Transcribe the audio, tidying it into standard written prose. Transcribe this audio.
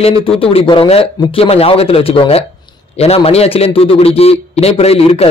தூத்துக்குடி போறவங்க முக்கியமா ஞாபகத்தில் வச்சுக்கோங்க. ஏன்னா மணியாச்சிலேருந்து தூத்துக்குடிக்கு இணைப்பு ரயில் இருக்காது.